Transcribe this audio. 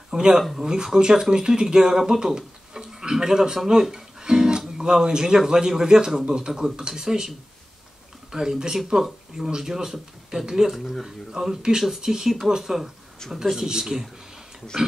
У меня в Курчатовском институте, где я работал, рядом со мной главный инженер Владимир Ветров был, такой потрясающий парень. До сих пор, ему уже 95 лет, он пишет стихи просто фантастические.